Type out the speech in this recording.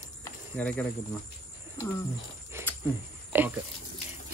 ഇടയ്ക്കിടയ്ക്ക് കിട്ടണം. ഓക്കെ.